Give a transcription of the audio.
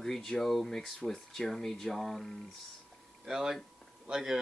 Joe mixed with Jeremy Jahns. Yeah, like a.